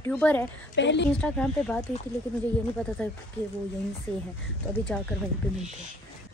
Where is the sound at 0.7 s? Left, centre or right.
Left.